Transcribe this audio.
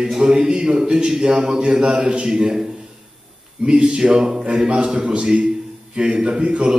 Il gorillino decidiamo di andare al cinema. Missio è rimasto così, che da piccolo